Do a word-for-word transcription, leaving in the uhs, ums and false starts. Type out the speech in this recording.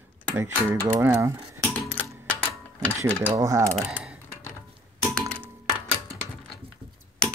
Make sure you go down. Make sure they all have it.